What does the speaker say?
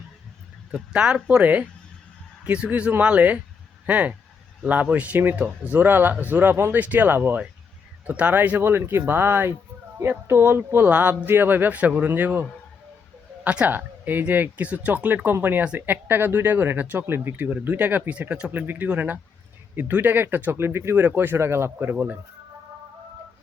তো তারপরে কিছু কিছু মালে, হ্যাঁ, লাভ ওই সীমিত, জোড়া জোড়া 50 টাকা লাভ হয়। তো তারা এসে বলেন কি, ভাই এত অল্প লাভ দিয়ে ভাই ব্যবসা করুন যাব। আচ্ছা, এই যে কিছু চকলেট কোম্পানি আছে, 1 টাকা 2 টাকা করে একটা চকলেট বিক্রি করে, 2 টাকা পিস একটা চকলেট বিক্রি করে না? এই 2 টাকা একটা চকলেট বিক্রি করে কয়শো টাকা লাভ করে বলেন?